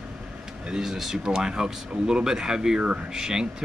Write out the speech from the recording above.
Yeah, these are the Superline hooks, a little bit heavier shank to